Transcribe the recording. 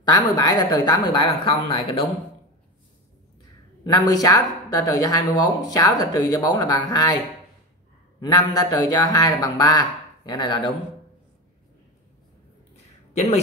87 ta trừ 87 bằng 0 này là đúng. 56 ta trừ cho 24, 6 ta trừ cho 4 là bằng 2. 5 ta trừ cho 2 là bằng 3. Cái này là đúng. 96.